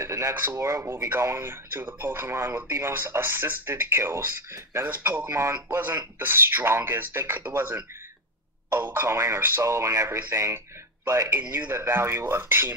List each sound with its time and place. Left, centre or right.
0.0 s speech: right
0.9 s speech: right
4.8 s speech: centre
5.3 s speech: right
5.8 s speech: right
9.4 s speech: right
9.7 s speech: right
11.7 s speech: right